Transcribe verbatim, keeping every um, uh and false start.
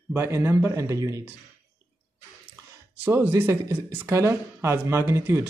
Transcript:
By a number and a unit. So this scalar has magnitude.